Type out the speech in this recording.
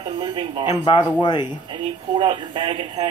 The moving box. And by the way, and you pulled out your bag and hat.